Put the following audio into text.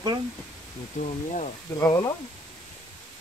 No tuvo miedo. ¿De lado a lado?